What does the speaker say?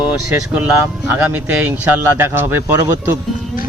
শেষ করলাম। আগামীতে ইনশাল্লাহ দেখা হবে পরবর্তী।